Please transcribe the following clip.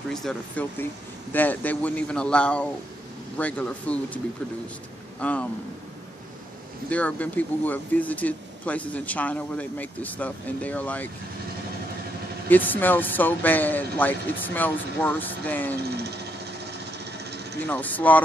That are filthy that they wouldn't even allow regular food to be produced. There have been people who have visited places in China where they make this stuff, and they are like, it smells so bad, like it smells worse than, you know, slaughter.